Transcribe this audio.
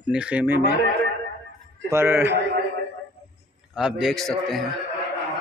अपने ख़ेमे में, पर आप देख सकते हैं।